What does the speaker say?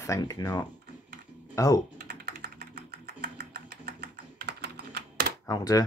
Think not. Oh. Hold.